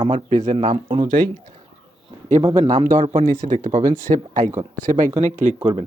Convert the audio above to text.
আমার পেজের নাম অনুযায়ী। এভাবে নাম দেওয়ার পর নিচে দেখতে পাবেন save icon, save আইকনে ক্লিক করবেন।